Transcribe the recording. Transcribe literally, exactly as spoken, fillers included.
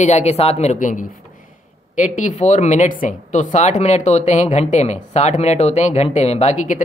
जाके सात में रुकेंगी। चौरासी मिनट्स हैं तो साठ मिनट तो होते हैं घंटे में, साठ मिनट होते हैं घंटे में, बाकी कितने?